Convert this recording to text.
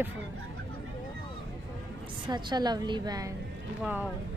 Such a lovely bag. Wow.